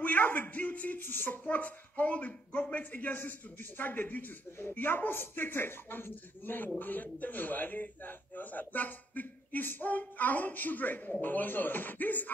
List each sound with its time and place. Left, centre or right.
0.0 s a man's voice: left
1.4 s a man's voice: left